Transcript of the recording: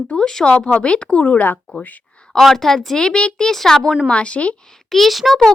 সভবেত কুরু রাক্ষস। অর্থাৎ যে ব্যক্তি শ্রাবণ মাসে কৃষ্ণ।